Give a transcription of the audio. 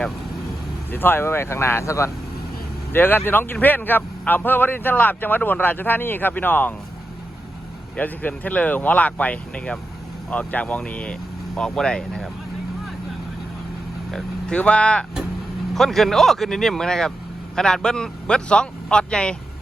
ครับ สิถอยไว้ข้างหน้าซะก่อน เจอกันที่หน้องกินเพนครับอำเภอวารินชำราบจังหวัดอุบลราชธานีครับพี่น้อง เดี๋ยวจะขึ้นเทเลอร์หัวลากไปนะครับ ออกจากมองนี้ออกบ่ได้นะครับ ก็ถือว่า คนขึ้นโอ้ขึ้นนิ่มๆนะครับ ขนาดเบิ้ลเบิดสองออดใหญ่